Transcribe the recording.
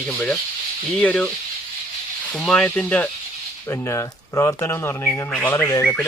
ഈ ഒരു കുമ്മായത്തിന്റെ പിന്നെ പ്രവർത്തനം എന്ന് പറഞ്ഞു കഴിഞ്ഞാൽ വളരെ വേഗത്തിൽ.